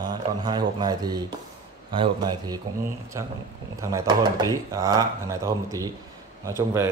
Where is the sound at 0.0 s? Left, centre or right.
Centre.